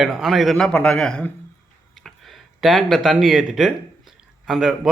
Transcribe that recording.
ஆனால் இது என்ன பண்ணுறாங்க, டேங்க்கில் தண்ணி ஏற்றிட்டு அந்த.